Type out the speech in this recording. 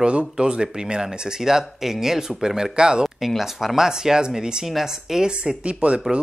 Productos de primera necesidad en el supermercado, en las farmacias, medicinas, ese tipo de productos.